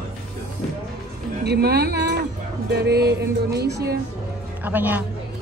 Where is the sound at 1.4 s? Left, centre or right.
Right.